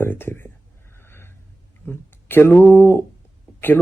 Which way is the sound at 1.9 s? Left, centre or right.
Left.